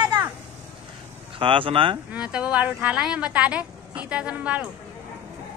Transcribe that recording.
खास ना है। हाँ, तो वो वालो उठा लाए हम बता दे सीता सन वालो।